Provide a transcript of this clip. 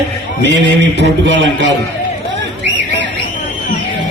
మేమేమి పోటుగాళ్ళం కాదు.